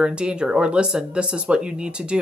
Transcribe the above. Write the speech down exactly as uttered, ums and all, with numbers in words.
in danger, or listen, this is what you need to do.